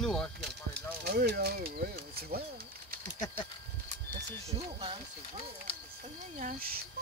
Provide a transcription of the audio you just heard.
Nous, hein, qui on parlait de là-haut. Ah oui, là, ouais, c'est vrai. Hein. C'est jour, hein. C'est jour. Il y a un chou.